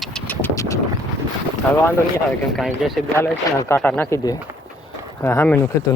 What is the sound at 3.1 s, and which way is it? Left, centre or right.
Speech, centre.